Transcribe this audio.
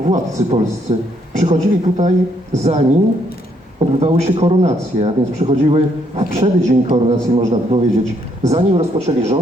Władcy polscy przychodzili tutaj, zanim odbywały się koronacje, a więc przychodziły w przeddzień koronacji, można by powiedzieć, zanim rozpoczęli rząd.